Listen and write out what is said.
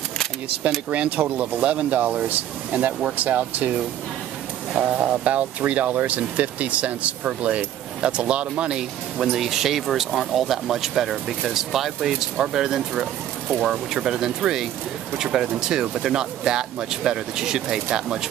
And you spend a grand total of $11, and that works out to about $3.50 per blade. That's a lot of money when the shavers aren't all that much better, because 5 blades are better than 4, which are better than 3, which are better than 2, but they're not that much better that you should pay that much.